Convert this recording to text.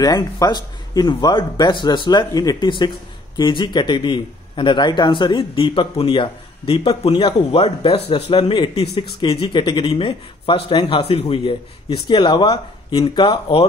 Ranked first in world best wrestler in 86 kg category? And the right answer is Deepak Punia. Deepak Punia को world best wrestler में 86 kg category में first rank हासिल हुई है। इसके अलावा इनका और